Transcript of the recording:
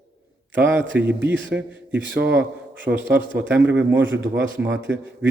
Та це є біси і все, що царство темряви може до вас мати.